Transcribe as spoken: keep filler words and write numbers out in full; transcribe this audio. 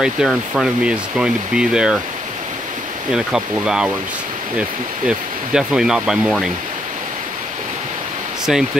Right there in front of me is going to be there in a couple of hours, if, if definitely not by morning. Same thing.